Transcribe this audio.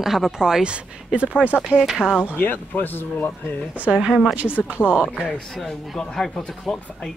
Have a price. Is the price up here, Cal? Yeah, the prices are all up here. So how much is the clock? Okay, so we've got the Harry Potter clock for